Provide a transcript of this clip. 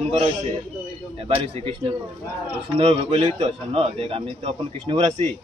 করা হয়েছে, বাড়ি হয়েছে কৃষ্ণপুর। তো সুন্দরভাবে কইলেই তো শোনো, দেখ আমি তো এখন কৃষ্ণপুর আছি।